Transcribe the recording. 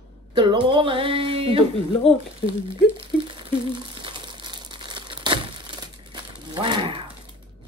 The lolly. The lolly. Wow.